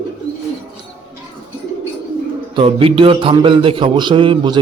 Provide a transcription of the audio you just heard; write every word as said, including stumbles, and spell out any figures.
তো ভিডিওর থাম্বনেল দেখে অবশ্যই বুঝে।